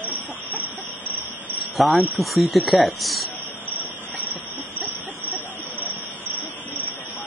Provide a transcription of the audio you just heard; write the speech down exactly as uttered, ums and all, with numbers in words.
Time to feed the cats.